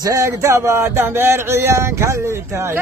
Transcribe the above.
Sheegtaba dameer ciyaan ka liitay.